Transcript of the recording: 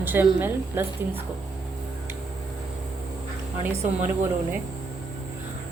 200 ml plus 3 scoop. आणि सोमवारी बोलवले.